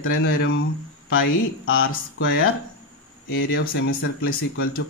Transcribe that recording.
എത്രയെന്ന് വരും? Pi r square. Area of semi circle is equal to.